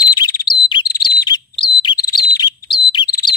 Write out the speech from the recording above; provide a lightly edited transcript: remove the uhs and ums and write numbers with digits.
(no speech)